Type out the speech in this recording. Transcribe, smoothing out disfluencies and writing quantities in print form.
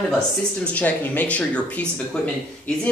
Of a systems check, and you make sure your piece of equipment is in